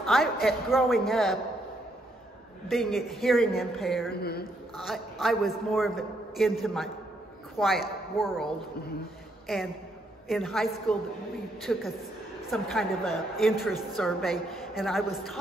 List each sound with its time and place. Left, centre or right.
0.0 s a woman's voice: centre
2.7 s a woman's voice: centre
4.1 s speech: left
4.7 s a woman's voice: centre